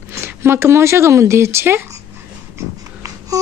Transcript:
মাকে মশা কামড় দিয়েছে।